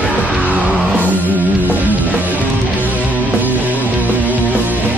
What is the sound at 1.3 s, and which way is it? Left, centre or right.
Music, right.